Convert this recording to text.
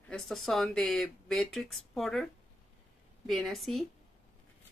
Estos son de Beatrix Potter. Viene así.